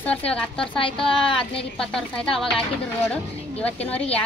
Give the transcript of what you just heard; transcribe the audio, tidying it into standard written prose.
ವರ್ಷ, ಇವಾಗ 10 ವರ್ಷ ಆಯಿತು, 15-20 ವರ್ಷ ಆಯಿತು, ಅವಾಗ ಹಾಕಿದ್ರು ರೋಡು. ಇವತ್ತಿನವರೆಗೆ.